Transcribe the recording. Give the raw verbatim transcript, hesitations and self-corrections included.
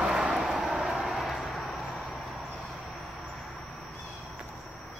(no speech)